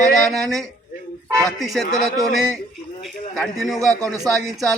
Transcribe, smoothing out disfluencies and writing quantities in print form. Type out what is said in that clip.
అన్నదానాన్ని భక్తి శ్రద్ధలతోనే కంటిన్యూగా కొనసాగించాలి.